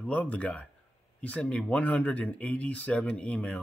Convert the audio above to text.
Love the guy. He sent me 187 emails.